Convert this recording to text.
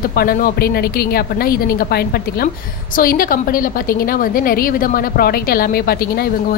பண்ணணும் அப்படின்னு நினைக்கிறீங்க அப்படின்னா இதை நீங்கள் பயன்படுத்திக்கலாம். ஸோ இந்த கம்பெனியில் பார்த்தீங்கன்னா வந்து நிறைய விதமான ப்ராடக்ட் எல்லாமே பார்த்தீங்கன்னா இவங்க.